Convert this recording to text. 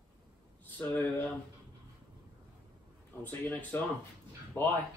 So I'll see you next time. Bye.